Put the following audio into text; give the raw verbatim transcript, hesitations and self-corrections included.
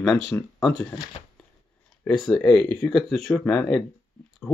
Mention unto him. Basically, hey, if you get to the truth, man, hey, who